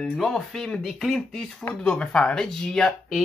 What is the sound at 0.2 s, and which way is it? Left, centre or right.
Speech, centre.